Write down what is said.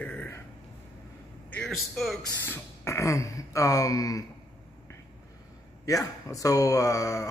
Air sucks. Yeah, so.